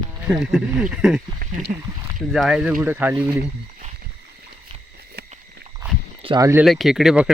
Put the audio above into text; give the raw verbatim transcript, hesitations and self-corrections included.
जायचं कुठं खाली बिली. चाललेलं आहे खेकडे पकड.